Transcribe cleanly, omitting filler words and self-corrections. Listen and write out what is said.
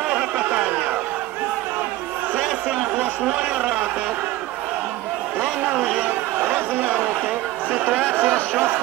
Друге питання. Сесія обласної ради планує розглянути ситуацію, що